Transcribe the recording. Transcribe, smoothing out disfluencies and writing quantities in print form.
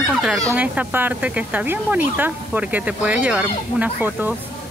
Encontrar con esta parte que está bien bonita porque te puedes llevar unas fotos.